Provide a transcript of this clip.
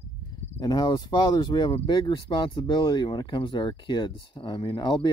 And how as fathers we have a big responsibility when it comes to our kids. I mean, I'll be